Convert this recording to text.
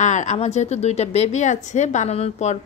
আর আমার যেহেতু দুইটা বেবি আছে, বানানোর পর